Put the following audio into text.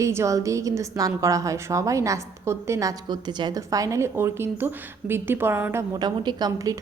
এই জল দিয়েই কিন্তু স্নান করা হয়। সবাই নাচ করতে নাচ করতে চায়। তো ফাইনালি ওর কিন্তু বৃদ্ধি পড়ানোটা মোটামুটি কমপ্লিট।